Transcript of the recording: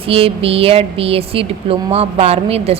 BEd, BSc, diploma, 12ویں، 10۔